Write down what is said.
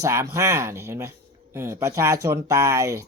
35นี่เห็นไหม ประชาชนตาย